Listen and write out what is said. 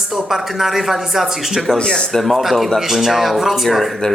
Oparty na rywalizacji, szczególnie Because the model that we know here, the